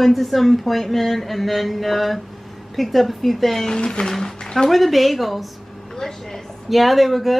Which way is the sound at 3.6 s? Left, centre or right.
Centre.